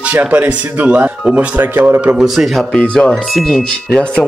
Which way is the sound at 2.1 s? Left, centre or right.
Centre.